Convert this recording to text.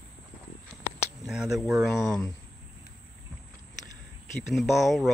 Now that we're keeping the ball